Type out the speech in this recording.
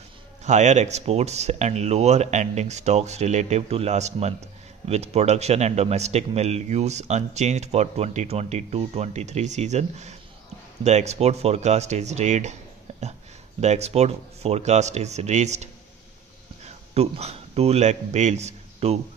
Higher exports and lower ending stocks relative to last month, with production and domestic mill use unchanged for 2022-23 season. The export forecast is raised to 2 lakh bales to